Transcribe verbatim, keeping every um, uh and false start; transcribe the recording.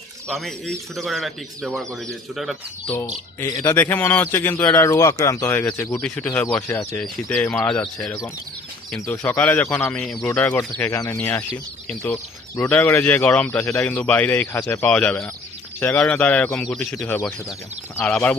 তো আমি এই ছোটো করে একটা টিপস ব্যবহার করি যে ছোটো একটা, তো এটা দেখে মনে হচ্ছে কিন্তু এটা রোগ আক্রান্ত হয়ে গেছে, গুটি সুটি হয়ে বসে আছে, শীতে মারা যাচ্ছে এরকম। কিন্তু সকালে যখন আমি ব্রুডার ঘর থেকে এখানে নিয়ে আসি, কিন্তু ব্রুডার ঘরে যে গরমটা সেটা কিন্তু বাইরে এই খাঁচায় পাওয়া যাবে না, সে কারণে তারা এরকম গুটি সুটি হয়ে বসে থাকে। আর আবার।